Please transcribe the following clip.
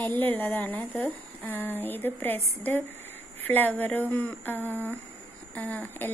സ്മെല്ലുള്ളതാണ് ഇത്. ഇത് പ്രസ്ഡ് ഫ്ലവറും.